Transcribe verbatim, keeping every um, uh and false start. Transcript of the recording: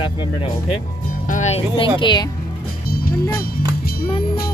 Staff member know, okay? Alright, thank you. Hala, manok.